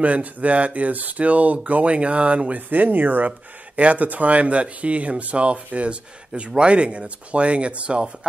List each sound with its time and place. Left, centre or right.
0.0 s speech: right